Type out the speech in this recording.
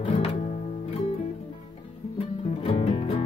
(no speech)